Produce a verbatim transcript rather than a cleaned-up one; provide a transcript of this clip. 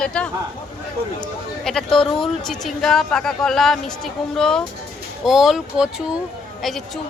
এটা এটা তরুল, চিচিঙ্গা, পাকা কলা, মিষ্টি কুমড়ো, ওল, কচু, এই যে চু।